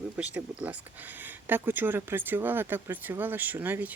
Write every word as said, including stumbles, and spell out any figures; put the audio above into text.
Вибачте, будь ласка. Так учора працювала, так працювала, що навіть.